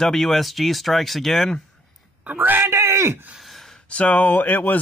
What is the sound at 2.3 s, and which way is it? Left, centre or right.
Speech, right.